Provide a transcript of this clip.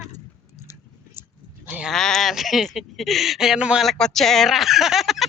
Ayan. Ayan ang mga lakwatsera.